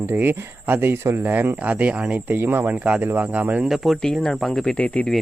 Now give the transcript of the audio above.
என்று அதை சொல்ல, அதை அனைத்தையும் அவன் காதில் வாங்காமல் இந்த போட்டியில் நான் பங்கு பெற்றே தீர்வேன்.